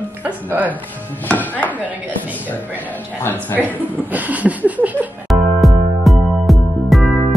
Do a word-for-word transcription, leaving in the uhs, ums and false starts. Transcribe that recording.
That's good. I'm gonna get naked for no chance.